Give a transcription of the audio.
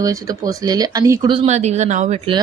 तिथं पोहोचलेले आणि इकडूनच मला देवीचं नाव भेटलेलं.